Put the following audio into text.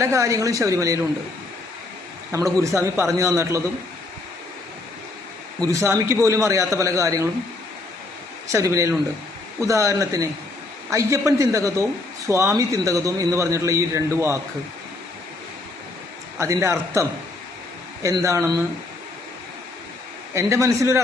കാര്യങ്ങളും ശബരിമലയിലുണ്ട്. നമ്മുടെ ഗുരുസ്വാമി പറഞ്ഞു തന്നിട്ടുള്ളതും ഗുരുസ്വാമിക്ക് പോലും അറിയാത്ത പല കാര്യങ്ങളും ശബരിമലയിലുണ്ട്. ഉദാഹരണത്തിന് അയ്യപ്പൻ തിന്തകത്വവും സ്വാമി തിന്തകത്വവും എന്ന് പറഞ്ഞിട്ടുള്ള ഈ രണ്ട് വാക്ക്, അതിന്റെ അർത്ഥം എന്താണെന്ന് എന്റെ മനസ്സിലൊരു